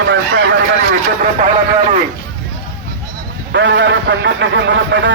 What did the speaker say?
माणसं या ठिकाणी एकत्र पाहायला मिळाली. बैलगाडी संघटनेचे मुलुख मैदान.